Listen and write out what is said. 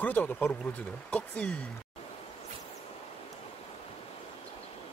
그러자마자 바로 물어주네요. 꺽지.